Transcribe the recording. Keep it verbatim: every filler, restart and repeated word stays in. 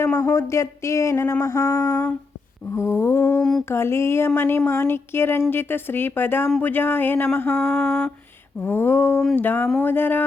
మహోద్యత్యేన నమః. ఓం కలీయమణిమాణిక్యరంజిత శ్రీపదాంబుజాయ నమః. ఓం దామోదరా.